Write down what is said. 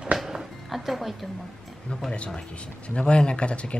あったかいと思って。登れそうな気しない。登れなかった時。